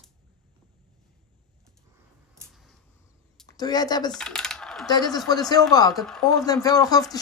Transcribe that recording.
So yeah, that is for the silver, because all of them fell off the